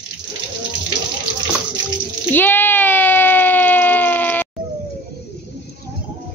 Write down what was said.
Yay!